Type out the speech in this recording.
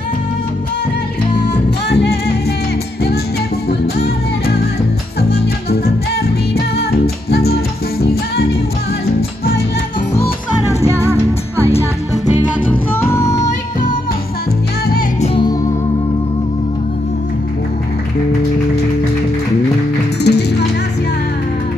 Para el gato alegre, levantemos polvaderal, zapateando hasta terminar, dándonos a sigan igual, bailando su zarandear, bailando este gato estoy como santiagueño. Muchísimas gracias.